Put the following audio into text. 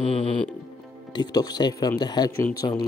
TikTok səhifəmdə hər gün canlı.